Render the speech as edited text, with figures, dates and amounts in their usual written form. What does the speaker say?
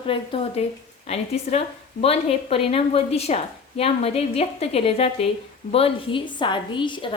प्रयुक्त होते. आणि तिसरं, बल हे परिमाण व दिशा यामध्ये व्यक्त केले जाते. बल ही साधी.